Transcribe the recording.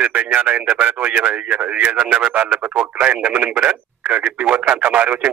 በእኛ ላይ እንደ በረዶ እየዘነበ ባለበት ወቅት ላይ እንደምንም ብለን ከግቢ ወጣን። ተማሪዎችን።